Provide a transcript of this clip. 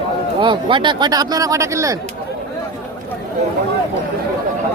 ও, কয়টা কয়টা আপনারা কয়টা কিনলেন?